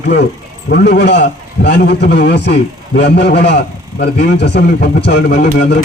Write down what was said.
రెండు కూడా ఫ్యాన్ గుర్తు మీద వేసి మీ అందరూ కూడా మరి దీవించి అసెంబ్లీకి పంపించాలని మళ్ళీ మీ అందరికీ.